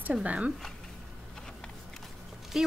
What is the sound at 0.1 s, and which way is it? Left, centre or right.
Speech, right.